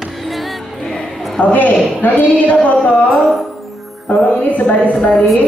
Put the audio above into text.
Oke, nanti ini kita foto. Tolong ini sebaris-sebaris.